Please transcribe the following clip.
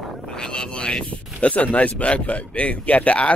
I love life. That's a nice backpack, damn. Got the